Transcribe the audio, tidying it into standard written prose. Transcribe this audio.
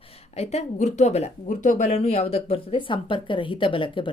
ಆಯಿತಾ? ಗುರುತ್ವ ಬಲ. ಗುರುತ್ವ ಬಲನೂ ಯಾವುದಕ್ಕೆ ಬರ್ತದೆ? ಸಂಪರ್ಕ ರಹಿತ ಬಲಕ್ಕೆ ಬರ್ತದೆ.